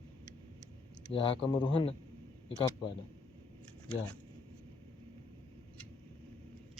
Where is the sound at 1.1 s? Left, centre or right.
Left.